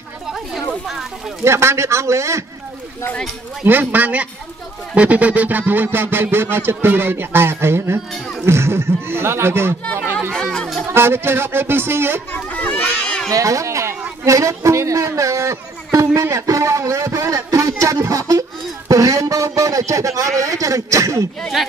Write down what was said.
អ្នកបានរៀនអង់គ្លេសនេះបានអ្នក1 2 3 4 5 6 7 8 9ដល់ជិត200អ្នកដែរអត់អីណា។ OK អើនេះចេះរាប់ ABC ហ៎?ឥឡូវថ្ងៃនេះពូមានអ្នកគ្រូអង់គ្លេសផងអ្នកគ្រូចិនផងបរៀនបងប្អូនឲ្យចេះទាំងអង់គ្លេសចេះទាំងចិន។ ចេះ។